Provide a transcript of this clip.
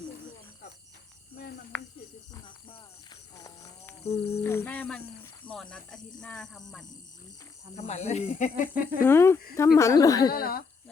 รวมกับ แม่มันต้องฉีดพิษสุนัขบ้า อืม แม่มันหมอนัดอาทิตย์หน้าทำหมัน ทำหมันเลย อืมทำหมันเลย เหรอ?